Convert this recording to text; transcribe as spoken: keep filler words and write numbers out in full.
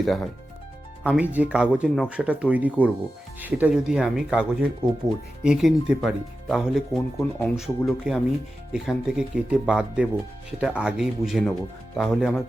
হয়। আমি যে কাগজের নকশাটা তৈরি করব সেটা যদি আমি কাগজের ওপর এঁকে নিতে পারি, তাহলে কোন কোন অংশগুলোকে আমি এখান থেকে কেটে বাদ দেব সেটা আগেই বুঝে নেব, তাহলে আমার।